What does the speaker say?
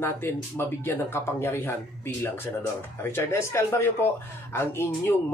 Natin mabigyan ng kapangyarihan bilang senador. Richard S. Calvario po, ang inyong